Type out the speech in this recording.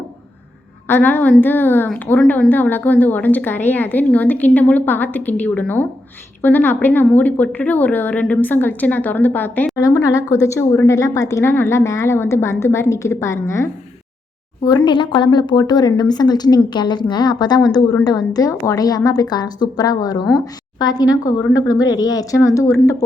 அதனால் வந்து உருண்டை வந்து அவ்வளோக்கா வந்து உடஞ்சி கரையாது. நீங்கள் வந்து கிண்டும் போது பார்த்து கிண்டி விடணும். இப்போ வந்து நான் அப்படியே நான் மூடி போட்டுட்டு ஒரு 2 நிமிஷம் கழித்து நான் திறந்து பார்த்தேன். குழம்பு நல்லா கொதிச்சு உருண்டையெல்லாம் பார்த்தீங்கன்னா நல்லா மேலே வந்து பந்து மாதிரி நிற்கிது பாருங்கள். உருண்டையெல்லாம் குழம்புல போட்டு ஒரு 2 நிமிஷம் கழித்து நீங்கள் கிளறுங்க. அப்போ தான் வந்து உருண்டை வந்து உடையாமல் அப்படியே சூப்பராக வரும். பார்த்தீங்கன்னா உருண்டை குழம்பு ரெடி ஆயிடுச்சு. நம்ம வந்து உருண்டை.